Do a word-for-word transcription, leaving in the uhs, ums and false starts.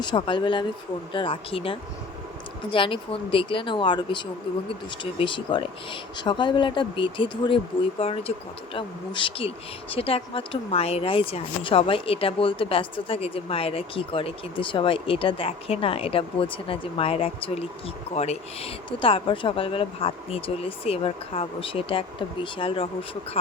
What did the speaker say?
সকালবেলা আমি ফোনটা রাখি না, জানি ফোন দেখলে না ও আরও বেশি অঙ্গি ভঙ্গি দুষ্টুমি বেশি করে। সকালবেলাটা বেঁধে ধরে বই পড়ানো যে কতটা মুশকিল সেটা একমাত্র মায়েরাই জানে। সবাই এটা বলতে ব্যস্ত থাকে যে মায়েরা কী করে, কিন্তু সবাই এটা দেখে না, এটা বোঝে না যে মায়েরা অ্যাকচুয়ালি কী করে। তো তারপর সকালবেলা ভাত নিয়ে চলে এসেছি, এবার খাবো। সেটা একটা বিশাল রহস্য।